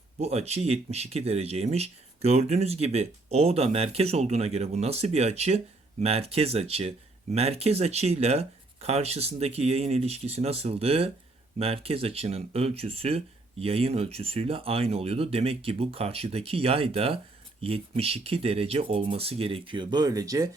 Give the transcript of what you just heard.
Bu açı 72 dereceymiş. Gördüğünüz gibi O da merkez olduğuna göre bu nasıl bir açı? Merkez açı. Merkez açıyla karşısındaki yayın ilişkisi nasıldı? Merkez açının ölçüsü yayın ölçüsüyle aynı oluyordu. Demek ki bu karşıdaki yay da 72 derece olması gerekiyor. Böylece